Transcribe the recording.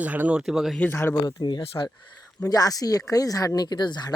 झाडांवरती बघा, हे झाड बघा तुम्ही, ह्या म्हणजे असं एकही झाड नाही की त्या झाडा.